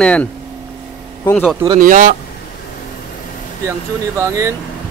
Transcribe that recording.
Nen kawng zawh tur a ni a, tiang chu ni vangin.